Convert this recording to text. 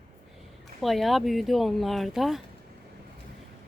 Bayağı büyüdü onlar da.